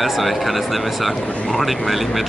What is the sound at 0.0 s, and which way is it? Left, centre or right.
Speech, centre.